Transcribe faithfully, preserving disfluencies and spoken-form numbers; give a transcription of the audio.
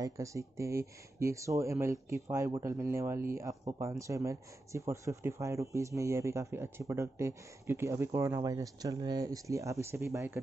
कर सकते हैं। ये सौ एम एल की फाइव बोतल मिलने वाली है आपको पाँच सौ एम एल सिर्फ और fifty five rupees में। यह भी काफ़ी अच्छी प्रोडक्ट है क्योंकि अभी कोरोना वायरस चल रहा है, इसलिए आप इसे भी बाय कर।